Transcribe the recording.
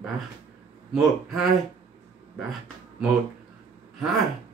3, 1, 2, 3, 1, 2.